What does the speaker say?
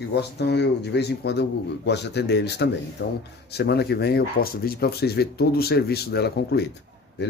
Que gostam, então eu de vez em quando eu gosto de atender eles também. Então, semana que vem eu posto o vídeo para vocês verem todo o serviço dela concluído.